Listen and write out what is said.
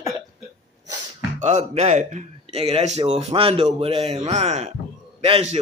Fuck that. Nigga, that shit was fun though, but that ain't mine. That shit.